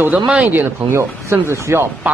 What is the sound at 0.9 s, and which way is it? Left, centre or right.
Speech, right.